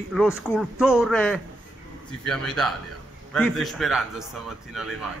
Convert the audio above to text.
Lo scultore. Tifiamo Italia. Verde Speranza stamattina alle macchine.